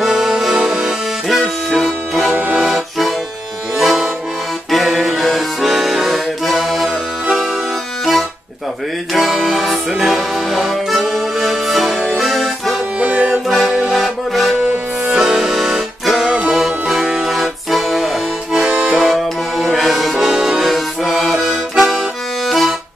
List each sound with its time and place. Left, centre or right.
0.0 s accordion: centre
2.5 s accordion: centre
3.7 s music: centre
4.6 s accordion: centre
8.0 s accordion: centre
13.0 s accordion: right
13.5 s accordion: centre
18.9 s music: centre